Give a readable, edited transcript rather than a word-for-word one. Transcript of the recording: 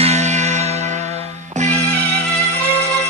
(no speech)